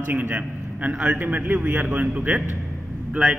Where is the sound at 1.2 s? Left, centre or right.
Right.